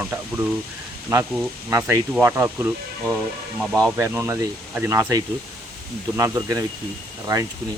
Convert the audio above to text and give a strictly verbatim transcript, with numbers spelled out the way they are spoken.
ఉంటా. ఇప్పుడు నాకు నా సైటు వాటా హక్కులు ఓ, మా బావ పేరున ఉన్నది, అది నా సైటు. దున్నాల దుర్గ అనే వ్యక్తి రాయించుకుని.